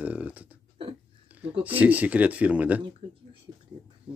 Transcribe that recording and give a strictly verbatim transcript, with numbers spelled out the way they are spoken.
Этот, Ну, какие... Секрет фирмы, да? Никаких секретов.